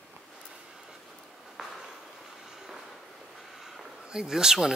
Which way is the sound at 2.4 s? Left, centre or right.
Centre.